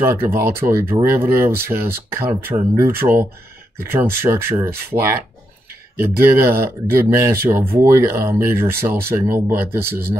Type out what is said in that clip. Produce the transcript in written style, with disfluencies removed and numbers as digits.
Volatility derivatives has kind of turned neutral. The term structure is flat. It did manage to avoid a major sell signal, but this is